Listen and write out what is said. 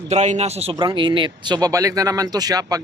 Dry na sa sobrang init. So babalik na naman to siya pag